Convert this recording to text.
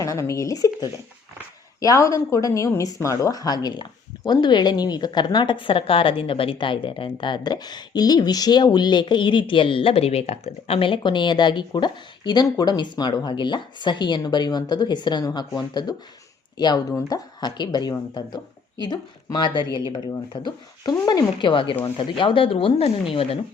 ನಮಗೆ ಇಲ್ಲಿ ಸಿಗ್ತದೆ. ಯಾವುದನ್ನು ಕೂಡ ನೀವು ಮಿಸ್ ಮಾಡುವ ಹಾಗಿಲ್ಲ. ಒಂದು ವೇಳೆ ನೀವು ಈಗ ಕರ್ನಾಟಕ ಸರ್ಕಾರದಿಂದ ಬರಿತಾ ಇದ್ದಾರೆ ಅಂತ ಆದರೆ ಇಲ್ಲಿ ವಿಷಯ, ಉಲ್ಲೇಖ ಈ ರೀತಿಯೆಲ್ಲ ಬರಿಬೇಕಾಗ್ತದೆ. ಆಮೇಲೆ ಕೊನೆಯದಾಗಿ ಕೂಡ ಇದನ್ನು ಕೂಡ ಮಿಸ್ ಮಾಡುವ ಹಾಗಿಲ್ಲ. ಸಹಿಯನ್ನು ಬರೆಯುವಂಥದ್ದು, ಹೆಸರನ್ನು ಹಾಕುವಂಥದ್ದು, ಯಾವುದು ಅಂತ ಹಾಕಿ ಬರೆಯುವಂಥದ್ದು. ಇದು ಮಾದರಿಯಲ್ಲಿ ಬರೆಯುವಂಥದ್ದು ತುಂಬಾ ಮುಖ್ಯವಾಗಿರುವಂಥದ್ದು. ಯಾವುದಾದ್ರೂ ಒಂದನ್ನು ನೀವು ಅದನ್ನು.